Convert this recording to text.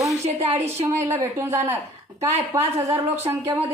200 ते 250 महिला भेटून जाणार. काय 5000 लोकसंख्येमध्ये.